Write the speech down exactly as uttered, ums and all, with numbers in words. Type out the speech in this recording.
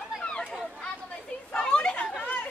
À, có phải xin số đấy.